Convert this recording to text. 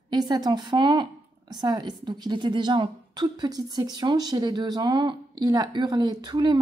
Et cet enfant, donc il était déjà en toute petite section chez les 2 ans, il a hurlé tous les